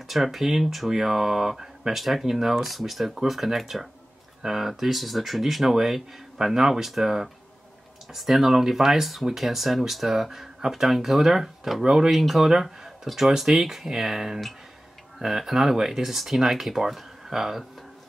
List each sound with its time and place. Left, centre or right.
0.1 s speech: centre
11.8 s speech: centre
12.1 s speech: centre